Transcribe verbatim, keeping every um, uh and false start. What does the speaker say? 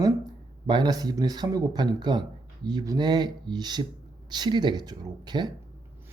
마이너스 이분의 삼을 곱하니까 이분의 이십칠이 되겠죠. 이렇게.